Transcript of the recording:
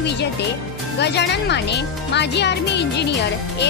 विजेते गजानन माने, माजी army engineer.